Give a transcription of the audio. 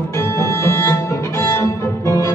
(no speech)